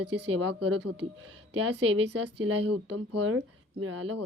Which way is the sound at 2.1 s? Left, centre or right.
Right.